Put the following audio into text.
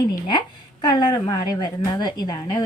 Colour മാറി വരുന്നത് ഇതാണ്.